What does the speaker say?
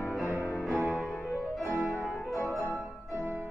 (no speech)